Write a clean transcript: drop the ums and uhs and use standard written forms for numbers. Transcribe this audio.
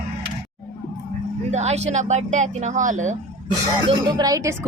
ಒಂದು ಆಯುಷನ ಬರ್ಡೇ ಆತಿನ ಹಾಲ್. ದುಂಬು ಬ್ರೈಟ್.